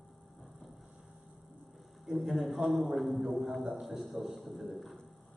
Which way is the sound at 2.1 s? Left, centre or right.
Centre.